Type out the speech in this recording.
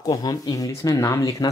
को हम इंग्लिश में नाम लिखना।